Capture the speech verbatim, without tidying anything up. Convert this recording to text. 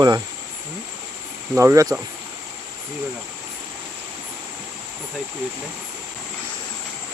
नवव्याचा. ही बघा, साईज भेटले.